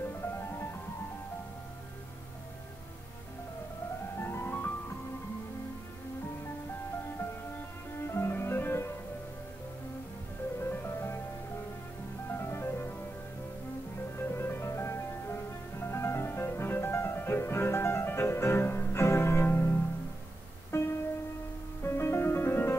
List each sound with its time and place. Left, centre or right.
0.3 s music: left
4.2 s music: left
8.1 s music: left
10.6 s music: left
12.3 s music: left
14.1 s music: left
20.7 s music: left